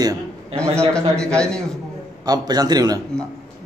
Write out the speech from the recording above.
नहीं सर, कभी देखा ही नहीं उसको। आप पहचानते नहीं उन्हें? ना।